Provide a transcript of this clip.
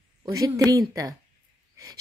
Hoje é 30.